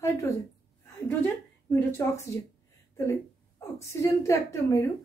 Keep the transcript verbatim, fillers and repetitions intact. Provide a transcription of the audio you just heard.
Hydrogen, hydrogen এবং এটা হচ্ছে অক্সিজেন। তাহলে অক্সিজেনটা একটা মেরু।